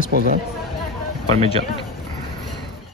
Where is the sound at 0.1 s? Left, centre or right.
Right.